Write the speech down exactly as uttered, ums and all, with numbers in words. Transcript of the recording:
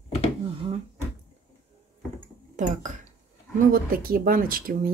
Ага. Так, ну вот такие баночки у меня.